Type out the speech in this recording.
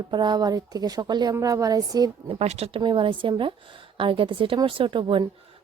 বাড়ির থেকে সকালে আমরা বাড়াইছি, 5টার টাইমে বাড়াইছি আমরা। আর গেতেছি এটা আমার ছোটো বোন।